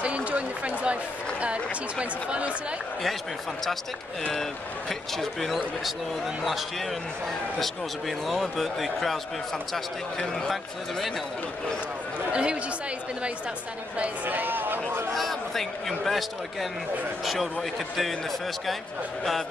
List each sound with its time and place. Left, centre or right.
0.0 s a sound: right
1.4 s speech: right
4.3 s speech: centre
10.1 s speech: centre
12.3 s speech: right
13.9 s speech: right
15.1 s a man's voice: centre